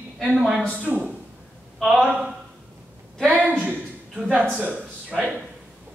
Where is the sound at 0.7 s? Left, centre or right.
Right.